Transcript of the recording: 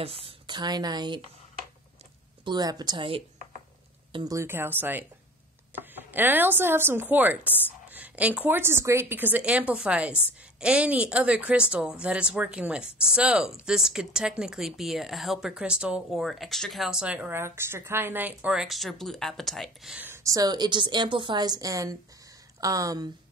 Have kyanite, blue apatite, and blue calcite. And I also have some quartz. And quartz is great because it amplifies any other crystal that it's working with. So this could technically be a helper crystal or extra calcite or extra kyanite or extra blue apatite. So it just amplifies and